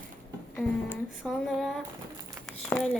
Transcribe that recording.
Sonra şöyle.